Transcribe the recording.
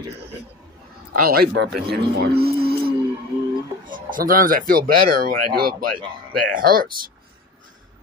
I don't like burping anymore. Sometimes I feel better when I do it, but it hurts.